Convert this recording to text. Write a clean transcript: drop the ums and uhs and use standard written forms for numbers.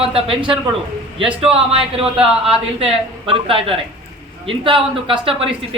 ಪೆನ್ಷನ್ಗಳು ಎಷ್ಟೋ ಅಮಾಯಕರು ಇವತ್ತು ಅದಿಲ್ಲದೆ ಬದುಕ್ತಾ ಇದ್ದಾರೆ. ಇಂಥ ಒಂದು ಕಷ್ಟ ಪರಿಸ್ಥಿತಿ.